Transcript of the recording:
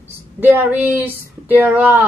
There is, there are.